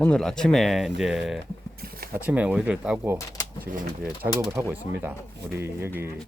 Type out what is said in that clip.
오늘 아침에 오이를 따고 지금 이제 작업을 하고 있습니다. 우리 여기.